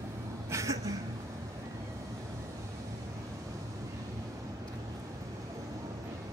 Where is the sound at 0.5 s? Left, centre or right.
Right.